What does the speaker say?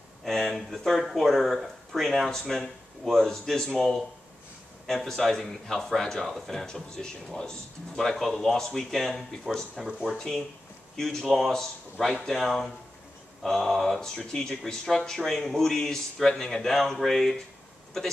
And the third quarter pre-announcement was dismal, emphasizing how fragile the financial position was. What I call the loss weekend before September 14th, huge loss, write down, strategic restructuring, Moody's threatening a downgrade. But they